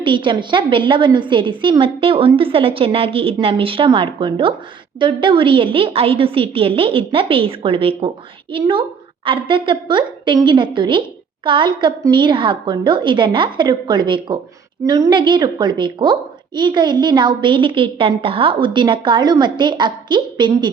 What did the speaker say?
Tea ಚಮಚ ಬೆಲ್ಲವನ್ನು ಸೇರಿಸಿ ಮತ್ತೆ ಒಂದು ಸಲ ಚೆನ್ನಾಗಿ ಇದನ್ನ ಮಿಶ್ರ ಮಾಡಿಕೊಂಡು ದೊಡ್ಡ ಉರಿಯಲ್ಲಿ 5 ಸೀಟಿಯಲ್ಲಿ ಇದನ್ನ ಬೇಯಿಸ್ಕೊಳ್ಬೇಕು. ಇನ್ನು ಅರ್ಧ ಕಪ್ ತೆಂಗಿನ ತುರಿ, 1/4 ಕಪ್ ನೀರು ಹಾಕ್ಕೊಂಡು ಇದನ್ನು ರುಬ್ಕೊಳ್ಬೇಕು. ನುಣ್ಣಗೆ ರುಬ್ಕೊಳ್ಬೇಕು. ಈಗ ಇಲ್ಲಿ ನಾವು ಬೇಯಲಿಕ್ಕೆ ಇಟ್ಟಂತಹ ಉದ್ದಿನ ಕಾಳು ಮತ್ತು ಅಕ್ಕಿ ಬೆಂದಿದೆ.